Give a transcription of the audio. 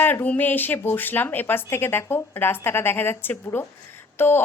রুমে এসে বসলাম, এপাশ থেকে দেখো রাস্তাটা দেখা যাচ্ছে পুরো। তো।